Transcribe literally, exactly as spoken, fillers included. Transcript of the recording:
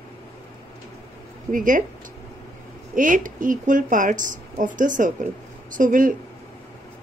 We get eight equal parts of the circle. So we'll